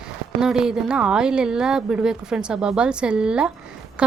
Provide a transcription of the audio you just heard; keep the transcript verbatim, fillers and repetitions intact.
ನೋಡಿ, ಇದನ್ನು ಆಯಿಲೆಲ್ಲ ಬಿಡಬೇಕು ಫ್ರೆಂಡ್ಸ್. ಆ ಬಬಲ್ಸ್ ಎಲ್ಲ.